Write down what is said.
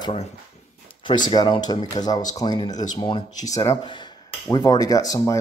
Bathroom. Teresa got on to me because I was cleaning it this morning. She said, we've already got somebody.